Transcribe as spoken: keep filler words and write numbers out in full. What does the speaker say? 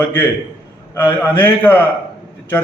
ಬಗ್ಗೆ ಆ, ಅನೇಕ.